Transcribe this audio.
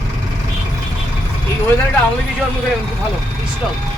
এই ওয়েদারটা আমলকি জল মুখে খুব ভালো, স্টল।